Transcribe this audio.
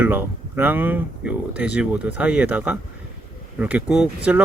랑 요 대지보드 사이에다가 이렇게 꾹 찔러.